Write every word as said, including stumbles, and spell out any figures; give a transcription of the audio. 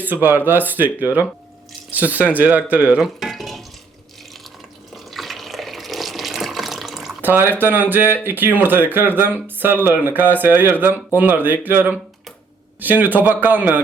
Su bardağı süt ekliyorum. Sütü tencereye aktarıyorum. Tariften önce iki yumurtayı kırdım. Sarılarını kaseye ayırdım. Onları da ekliyorum. Şimdi topak kalmayan